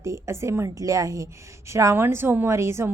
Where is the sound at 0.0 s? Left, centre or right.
Right.